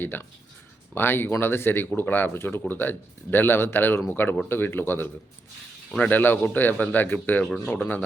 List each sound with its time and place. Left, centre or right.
0.0 s speech: left